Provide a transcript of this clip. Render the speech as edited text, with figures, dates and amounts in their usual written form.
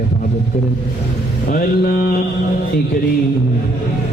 হেফাজত করেন। আল্লাহ করিম।